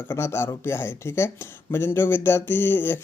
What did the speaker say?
प्रकरणात आरोपी आहे. ठीक आहे. म्हणजे जो विद्यार्थी.